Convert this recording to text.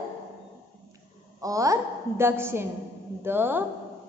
और दक्षिण। द।